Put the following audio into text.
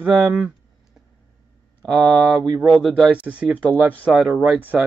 Them. We roll the dice to see if the left side or right side.